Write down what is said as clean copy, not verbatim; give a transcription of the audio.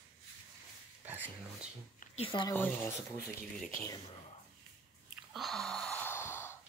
Passing it on to you. You thought it was. Oh, I was supposed to give you the camera. Oh.